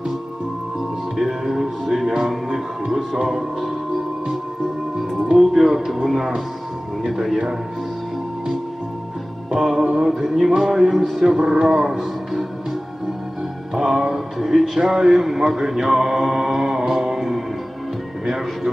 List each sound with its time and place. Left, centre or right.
1.1 s music: centre
3.2 s speech: centre
4.9 s music: centre
6.0 s speech: centre
9.6 s a man's voice: centre
10.1 s a sound: centre
10.5 s speech: centre
11.6 s music: centre
13.7 s music: centre
14.8 s a man's voice: right
15.2 s mantra: centre
18.2 s music: centre